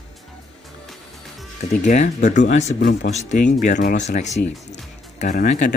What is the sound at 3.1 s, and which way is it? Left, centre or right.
Speech, left.